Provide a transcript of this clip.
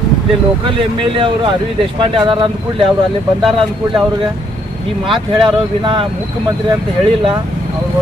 ಇಲ್ಲಿ local MLA ಅವರು RV Deshpande ಅದಾರ ಅಂದ ಕೂಡಲೇ, ಅವರು ಅಲ್ಲಿ ಬಂದಾರ ಅಂದ ಕೂಡಲೇ ಅವ್ರಿಗೆ ಈ ಮಾತು ಹೇಳ್ಯಾರೋ ವಿನಾ ಮುಖ್ಯಮಂತ್ರಿ ಅಂತ ಹೇಳಿಲ್ಲ ಅವ್ರು.